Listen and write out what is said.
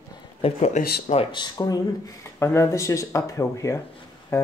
They've got this like screen. I know this is uphill here.